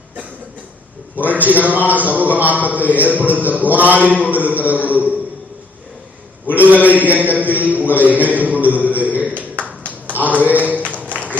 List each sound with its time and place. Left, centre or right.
1.1 s a man's voice: right
6.5 s a man's voice: right
8.4 s a sound: right